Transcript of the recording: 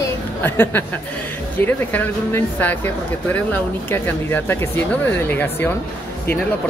¿Quieres dejar algún mensaje? Porque tú eres la única candidata que siendo de delegación tienes la oportunidad.